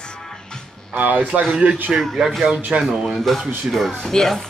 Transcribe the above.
It's like on YouTube, you have your own channel and that's what she does. Yes.